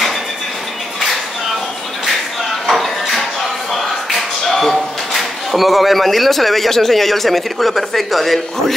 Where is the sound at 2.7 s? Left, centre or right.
Centre.